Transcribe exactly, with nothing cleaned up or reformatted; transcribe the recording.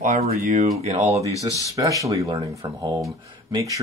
I were you in all of these, especially learning from home, make sure